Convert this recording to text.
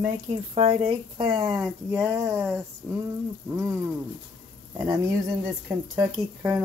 Making fried eggplant, yes. And I'm using this Kentucky Kernel.